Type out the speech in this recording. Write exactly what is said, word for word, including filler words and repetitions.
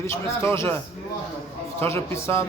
Mieliśmy w Torze, w Torze pisane.